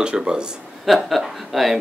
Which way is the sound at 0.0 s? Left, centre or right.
Centre.